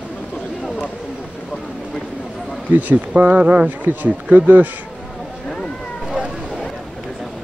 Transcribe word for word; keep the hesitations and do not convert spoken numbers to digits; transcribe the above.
Kicsit párás, kicsit ködös.